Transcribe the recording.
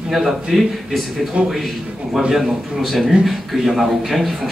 Inadapté et c'était trop rigide. On voit bien dans tous nos SAMU qu'il n'y en a aucun qui fonctionne.